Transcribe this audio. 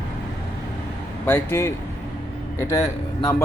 বাইকটি এটা নাম্বার।